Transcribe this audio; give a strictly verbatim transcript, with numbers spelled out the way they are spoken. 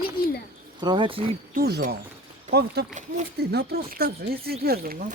Ile? Trochę, czyli dużo. O, to mów ty, no prosto, dobrze, jesteś gwiazdą, no.